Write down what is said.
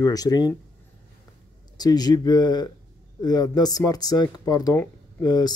20 تيجيب عندنا Smart 5 pardon.